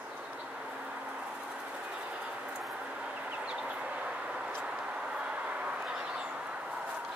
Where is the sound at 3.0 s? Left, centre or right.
Right.